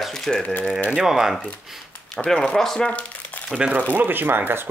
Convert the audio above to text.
Succede. Andiamo avanti. Apriamo la prossima. Abbiamo trovato uno che ci manca.